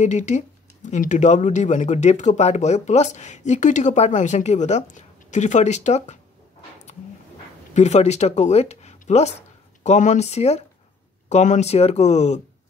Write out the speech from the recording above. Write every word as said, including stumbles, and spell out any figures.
D T into W D भनेको डेप्टको part भयो, plus इक्विटीको पार्टमा हामीसँग के भयो त? Preferred stock, preferred स्टकको weight plus common share, common सेयरको।